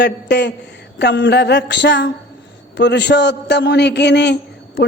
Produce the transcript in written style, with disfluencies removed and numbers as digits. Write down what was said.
కట్టే కమ్రరక్ష పురుషోత్తమునికిని.